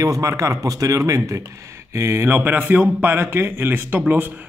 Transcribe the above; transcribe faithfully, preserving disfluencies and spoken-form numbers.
Marcar posteriormente eh, en la operación para que el stop loss.